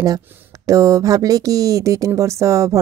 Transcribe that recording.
ନା। ତ ଭାବଲେ କି 2-3 ବର୍ଷ।